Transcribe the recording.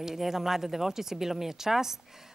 Jednoj mladoj devojčici, bilo mi je čast.